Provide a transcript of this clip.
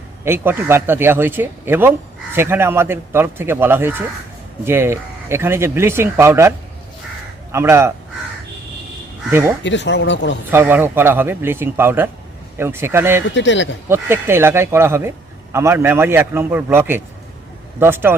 এই কটি বার্তা দেওয়া হয়েছে এবং সেখানে আমাদের তরফ থেকে বলা হয়েছে যে এখানে যে ব্লিচিং পাউডার আমরা দেব, এটা সরবরাহ করা হবে, সরবরাহ করা হবে ব্লিচিং পাউডার, এবং সেখানে প্রত্যেকটা এলাকায় করা হবে। আমার মেমারি 1 নম্বর ব্লকের 10টা।